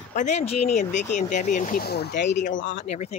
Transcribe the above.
By then, Jeannie and Vicky and Debbie and people were dating a lot and everything.